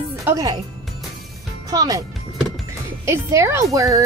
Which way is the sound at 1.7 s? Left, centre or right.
Centre.